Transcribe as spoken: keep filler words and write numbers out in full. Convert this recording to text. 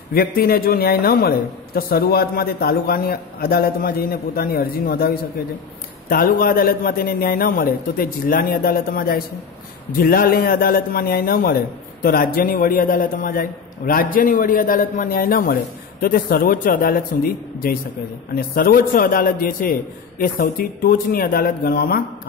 વ્યક્તિને જો ન્યાય ન મળે તો શરૂઆતમાં તે તાલુકાની અદાલતમાં જઈને પોતાની અરજી નોંધાવી શકે છે. તાલુકા અદાલતમાં તેને ન્યાય ન મળે તો તે જિલ્લાની અદાલતમાં જાય છે. જિલ્લાની અદાલતમાં ન્યાય ન મળે તો રાજ્યની વડી અદાલતમાં જાય. રાજ્યની વડી અદાલતમાં ન્યાય ન મળે તો તે સર્વોચ્ચ અદાલત સુધી જઈ શકે છે અને સર્વોચ્ચ અદાલત જે છે એ સૌથી ટોચની અદાલત ગણવામાં.